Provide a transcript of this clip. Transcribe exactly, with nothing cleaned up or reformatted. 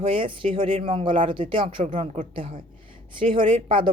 হয়ে শ্রীহরির মঙ্গল আরতিতে অংশগ্রহণ করতে হয়। শ্রীহরির পাদ।